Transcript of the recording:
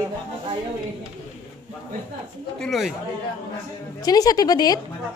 Tuloy. Sino si Ate Badit?